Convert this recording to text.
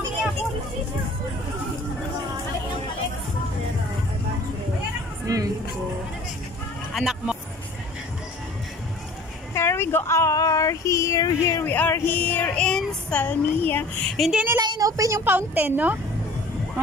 Anak mo. Here we go are here we are here in Salmiya. Hindi nila inopen yung fountain, no?